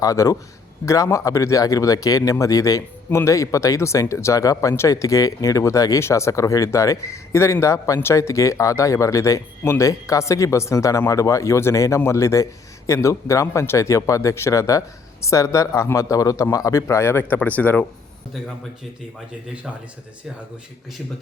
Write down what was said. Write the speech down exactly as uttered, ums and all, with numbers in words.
ಆದರೂ ಗ್ರಾಮ ಅಭಿವೃದ್ಧಿ ಆಗಿರುವುದಕ್ಕೆ ನೆಮ್ಮದಿ ಇದೆ. ಮುಂದೆ ಇಪ್ಪತ್ತೈದು ಸೆಂಟ್ ಜಾಗ ಪಂಚಾಯತ್ಗೆ ನೀಡುವುದಾಗಿ ಶಾಸಕರು ಹೇಳಿದ್ದಾರೆ. ಇದರಿಂದ ಪಂಚಾಯತ್ಗೆ ಆದಾಯ ಬರಲಿದೆ. ಮುಂದೆ ಖಾಸಗಿ ಬಸ್ ನಿಲ್ದಾಣ ಮಾಡುವ ಯೋಜನೆ ನಮ್ಮಲ್ಲಿದೆ ಎಂದು ಗ್ರಾಮ ಪಂಚಾಯಿತಿಯ ಉಪಾಧ್ಯಕ್ಷರಾದ ಸರ್ದಾರ್ ಅಹ್ಮದ್ ಅವರು ತಮ್ಮ ಅಭಿಪ್ರಾಯ ವ್ಯಕ್ತಪಡಿಸಿದರು. ಗ್ರಾಮ ಪಂಚಾಯತಿ ಮಾಜಿ ಅಧ್ಯಕ್ಷ, ಹಾಲಿ ಸದಸ್ಯ ಹಾಗೂ ಶಿ- ಕೃಷಿ.